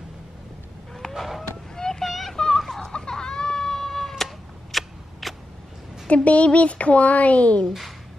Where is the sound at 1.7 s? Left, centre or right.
Centre.